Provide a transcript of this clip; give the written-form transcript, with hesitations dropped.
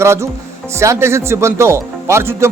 రాజు sanitation సిబ్బందితో పారిశుద్ధ్యం.